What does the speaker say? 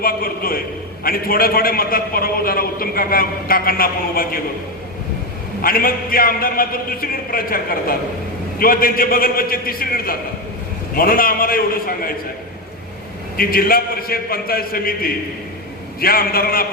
उभा करतोय आणि थोड्या थोड्या मतात पराभव झाला, उत्तम काकांना आपण उभा केलो आणि मग ते आमदार मात्र दुसरीकडे प्रचार करतात किंवा त्यांचे बगल बच्चे तिसरीकडे जातात. म्हणून आम्हाला एवढं सांगायचं आहे की जिल्हा परिषद, पंचायत समिती ज्या आमदारांना आपण